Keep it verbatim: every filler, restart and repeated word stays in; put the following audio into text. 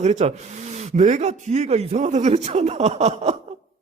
그랬잖아. 내가 뒤에가 이상하다 그랬잖아.